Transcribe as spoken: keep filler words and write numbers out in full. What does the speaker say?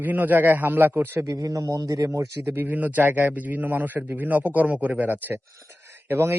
বিভিন্ন জায়গায় হামলা করছে, বিভিন্ন মন্দিরে, মসজিদে, বিভিন্ন জায়গায় বিভিন্ন মানুষের বিভিন্ন অপকর্ম করে বেড়াচ্ছে। এবং এই।